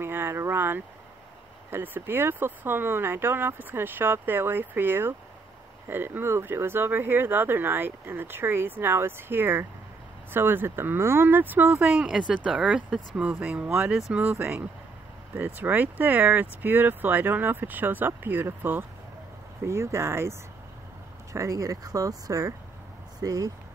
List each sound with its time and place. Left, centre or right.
0.0 s speech: right
12.1 s speech: centre; by 23.5 s right